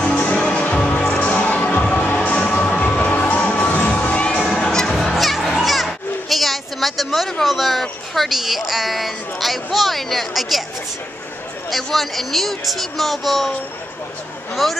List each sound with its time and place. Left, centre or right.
0.0 s music: left
1.2 s crowd: left
3.3 s children shouting: left
4.0 s crowd: left
4.5 s music: centre
5.6 s children playing: centre
5.9 s a sound: centre
7.4 s a woman's voice: centre
11.7 s a woman's voice: centre
14.5 s a woman's voice: centre